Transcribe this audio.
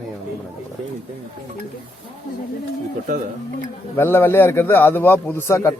வெள்ளை வெள்ளையா இருக்கிறது அதுவா புதுசாக கட்.